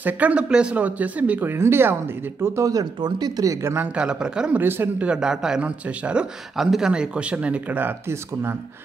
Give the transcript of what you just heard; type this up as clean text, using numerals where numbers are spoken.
Second ప్లేస్లో వచ్చేసి మీకు ఇండియా ఉంది. ఇది 2023 గణాంకాల ప్రకారం రీసెంట్గా డాటా అనౌన్స్ చేశారు. అందుకని ఈ క్వశ్చన్ నేను ఇక్కడ తీసుకున్నాను.